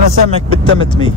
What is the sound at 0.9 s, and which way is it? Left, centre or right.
Speech, centre.